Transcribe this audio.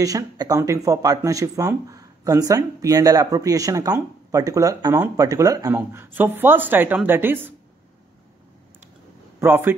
Accounting for partnership firm concerned, P&L appropriation account, particular amount, particular amount. So first item, that is profit.